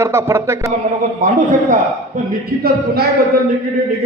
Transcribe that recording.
करता प्रत्येकाला मनोगत मांडू शकता, पण निश्चितच कुणाबद्दल निगेटिव्ह.